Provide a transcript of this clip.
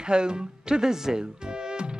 Home to the zoo.